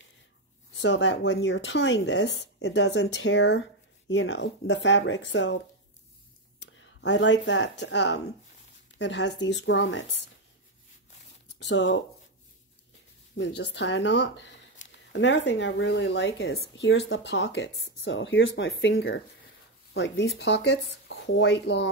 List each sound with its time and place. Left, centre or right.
0.7 s speech: left
6.6 s speech: left
11.6 s speech: left
13.4 s speech: left